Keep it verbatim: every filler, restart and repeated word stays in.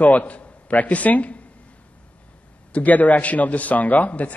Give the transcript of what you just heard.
Taught practicing, together action of the Sangha, that's